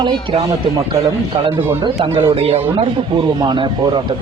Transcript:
கிராமத்து மக்களும் கலந்து கொண்டு தங்களுடைய உணர்வு பூர்வமான போராட்டத்தை.